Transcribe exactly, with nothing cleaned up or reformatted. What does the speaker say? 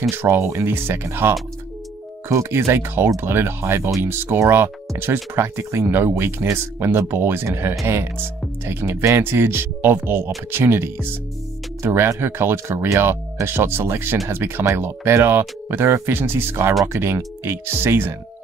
Control in the second half. Cooke is a cold-blooded high-volume scorer and shows practically no weakness when the ball is in her hands, taking advantage of all opportunities. Throughout her college career, her shot selection has become a lot better, with her efficiency skyrocketing each season.